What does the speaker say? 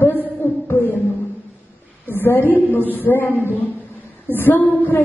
Без упину, за рідну землю, за Україну.